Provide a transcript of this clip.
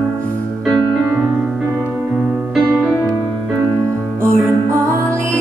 Or an